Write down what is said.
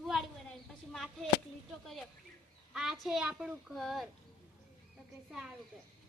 જુવાડી બનાવી, પછી માથે એક લીટો કર્યો, આ છે આપણું ઘર. તો કે સારું કે.